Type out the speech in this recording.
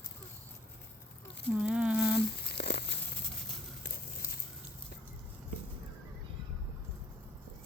Ayan.